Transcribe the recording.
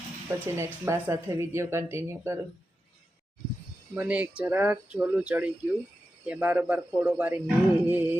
પછી નેક્સ્ટ બા સાથે વિડીયો કન્ટિન્યુ કરું. મને એક જરાક ઝોલું ચડી ગયું ત્યાં બારોબાર ખોડો મારીને હે હે.